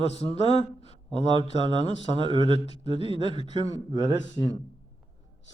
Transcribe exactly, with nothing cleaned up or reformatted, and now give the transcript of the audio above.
Arasında Allah-u Teala'nın sana öğrettikleriyle hüküm veresin.